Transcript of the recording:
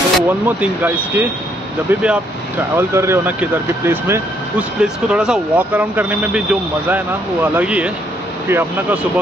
तो one more thing guys कि जब भी आप ट्रैवल कर रहे हो ना किधर भी प्लेस में, उस प्लेस को थोड़ा सा वॉक अराउंड करने में भी जो मज़ा है ना वो अलग ही है। कि अपना का सुबह।